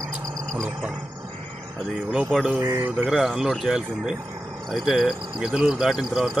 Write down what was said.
ఉలవపాడు. అది ఉలవపాడు దగ్గర అన్లోడ్ చేయాల్సింది. అయితే గిద్దలూరు దాటిన తర్వాత.